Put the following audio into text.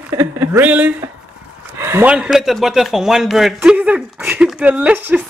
Really? One plate of butter for one bread. These are delicious.